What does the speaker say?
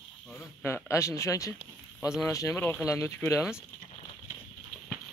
Ha, ana shuni tushangchi. Hozir mana shuni bir orqalarini o'tib ko'ramiz.